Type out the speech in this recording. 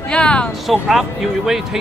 Yeah. So up, you really taste.